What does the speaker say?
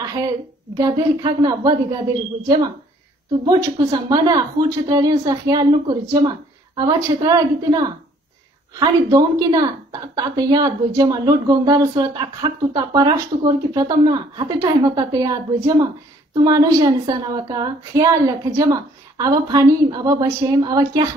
ہیہ گادیری کھاک نا اوا دی گادیری بوئے جمع۔ تو بو ݯھیکوسان مہ نا خور ݯھتراریان سار خیال نو کوری جمع۔ اوا ݯھترارا گیتی نا ہانی دوم کی نا تتے یاد بوئے جمع۔ لوٹ گوندارو سورا تا کھاک تو تا پراشتو کور کی پھریتام نا ہتے ٹائمہ تتے یاد بوئے جمع۔ تو مہ نو ژانیسان اوا کا خیال لاکھے جمع۔ اوا پھانیم، اوا باشیم، اوا کیاغ۔